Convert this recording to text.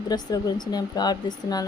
వ్యాధిగ్రస్తుల గురించి నేను ప్రార్థిస్తున్నాను.